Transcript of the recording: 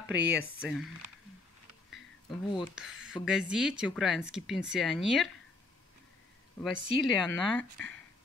Прессы. Вот, в газете «Украинский пенсионер» Василий она.